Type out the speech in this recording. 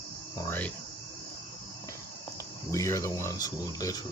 All right? We are the ones who will literally